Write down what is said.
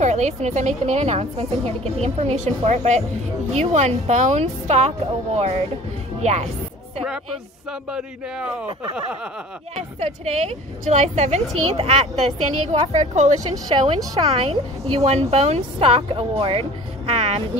Shortly, as soon as I make the main announcements, I'm here to get the information for it, but you won Bone Stock Award. Yes. So, Grandpa somebody now. Yes, so today, July 17th, at the San Diego Off-Road Coalition Show and Shine, you won Bone Stock Award.